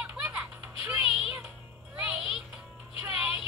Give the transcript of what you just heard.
With us. Tree, lake, treasure.